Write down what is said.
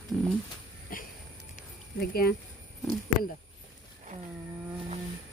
ഇതൊക്കെയാ ഇതുണ്ടോ?